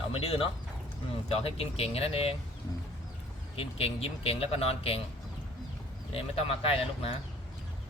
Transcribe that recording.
เอาไม่ดื้อเนาะ จอกให้กินเก่งแค่นั้นเอง กินเก่งยิ้มเก่งแล้วก็นอนเก่ง เนี่ยไม่ต้องมาใกล้นะลูกนะ